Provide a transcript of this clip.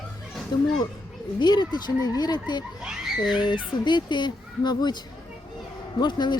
Тому вірити чи не вірити, судити, мабуть, можна лише.